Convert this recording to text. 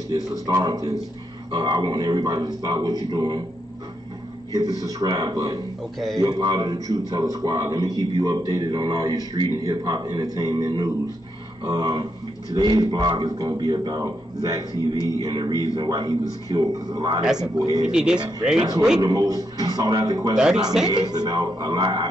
This or start this, I want everybody to stop what you're doing. Hit the subscribe button. Okay. Be a part of the Truth Teller Squad. Let me keep you updated on all your street and hip hop entertainment news. Today's blog is going to be about Zach TV and the reason why he was killed, because a lot of people ask me this very quick. That's One of the most sought after questions 30 I be asked about a lot.